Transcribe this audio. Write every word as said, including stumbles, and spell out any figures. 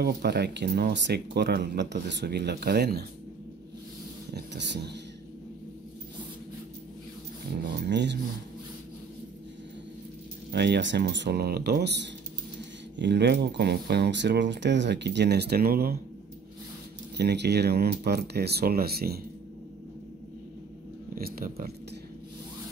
Para que no se corra al rato de subir la cadena. Esta sí. Lo mismo. Ahí hacemos solo dos. Y luego, como pueden observar ustedes, aquí tiene este nudo. Tiene que ir en un parte sola así. Esta parte.